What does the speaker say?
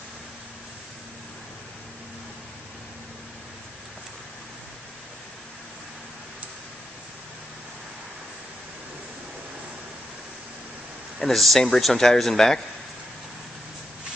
And there's the same Bridgestone tires in back.